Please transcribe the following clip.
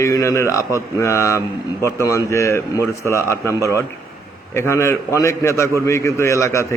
ইউনিয়নের বর্তমান যে মরিচতলা ৮ নম্বর ওয়ার্ড, এখানের অনেক নেতাকর্মী কিন্তু এলাকা থেকে।